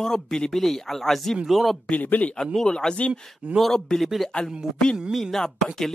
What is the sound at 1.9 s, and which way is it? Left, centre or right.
Speech, left.